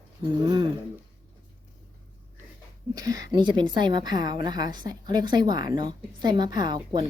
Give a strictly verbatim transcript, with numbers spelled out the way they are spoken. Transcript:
อืม อันนี้จะเป็นไส้มะพร้าวนะคะไส้เขาเรียกไส้หวานเนาะไส้มะพร้าวกวน